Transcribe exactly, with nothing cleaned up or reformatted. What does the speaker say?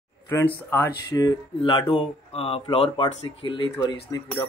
Friends, आज लाडो flower pot से खेल रही थी और इसने पूरा।